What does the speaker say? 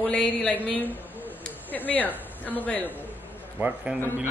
Old lady like me, hit me up. I'm available. Why can't they be